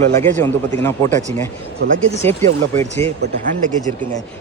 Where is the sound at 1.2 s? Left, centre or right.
Right.